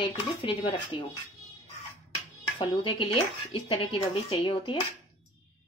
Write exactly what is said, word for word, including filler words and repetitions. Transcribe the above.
देर के लिए फ्रिज में रखती हूँ। फलूदे के लिए इस तरह की रबड़ी चाहिए होती है।